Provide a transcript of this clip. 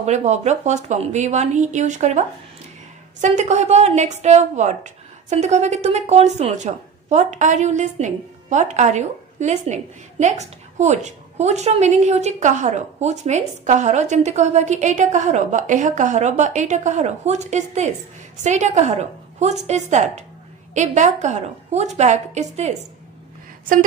ସବୁବେଳେ ଭର୍ବର first form V1 ହିଁ use କରିବା। ସେମିତି କହିବା ନେକ୍ସଟ what. ସେମିତି କହିବା କି ତୁମେ କ'ଣ ଶୁଣୁଛ? What are you listening? What are you listening? Next, whose. ହୁଜ୍ର meaning ହେଉଛି କାହାର। ହୁଜ୍ ମିନ୍ସ କାହାର। ଯେମିତି କହିବା କି ଏଇଟା କାହାର ବା ଏହା କାହାର ବା ଏଇଟା କାହାର। Whose is this? ସେଇଟା କାହାର? Whose is that? A bag କାହାର? Whose bag is this? ସେମିତି।